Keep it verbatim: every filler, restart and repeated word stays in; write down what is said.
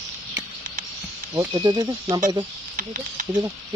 Oh, itu, itu, itu, nampak itu. Itu tuh.